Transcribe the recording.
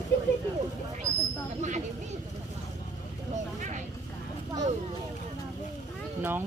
น้อง